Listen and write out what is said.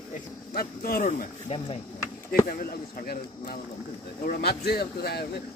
मात्र रोडमा एकजनाले अलिकति छड्काएर लाँदा त हुन्छ नि त। एउटा माझै अब त्यो आयो भने।